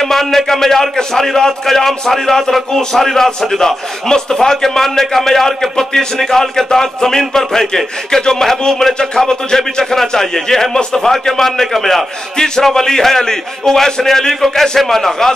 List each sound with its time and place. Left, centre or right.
0.0 s a man's voice: centre